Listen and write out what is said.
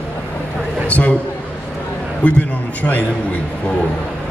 So we've been on a train, haven't we, for